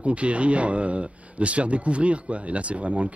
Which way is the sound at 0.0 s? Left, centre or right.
Right.